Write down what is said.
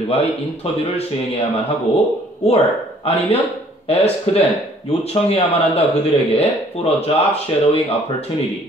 과의 인터뷰를 수행해야만 하고 or 아니면 ask them, 요청해야만 한다, 그들에게 for a job shadowing opportunity.